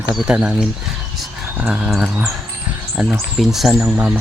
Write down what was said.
Kapitan namin, ano, pinsan ng mama.